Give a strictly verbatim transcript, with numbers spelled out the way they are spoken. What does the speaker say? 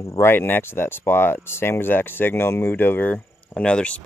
Right next to that spot, same exact signal, moved over another spot.